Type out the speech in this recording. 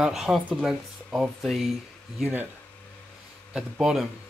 About half the length of the unit at the bottom.